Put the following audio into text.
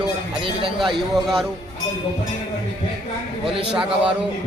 అదేవిధంగా ఈవో గారు, పోలీస్ శాఖ వారు.